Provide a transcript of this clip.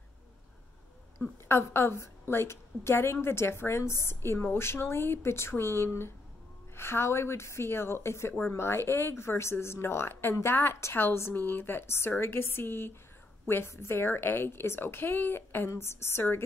Of like getting the difference emotionally between how I would feel if it were my egg versus not. And that tells me that surrogacy with their egg is okay and surrogacy